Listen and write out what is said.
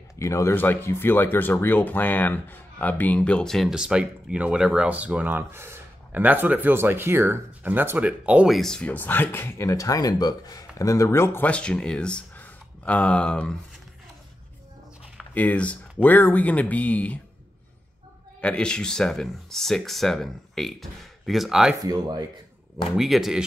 You know, there's like, you feel like there's a real plan being built in despite, you know, whatever else is going on. And that's what it feels like here. And that's what it always feels like in a Tynan book. And then the real question is where are we going to be at issue 7, 6, 7, 8? Because I feel like when we get to issue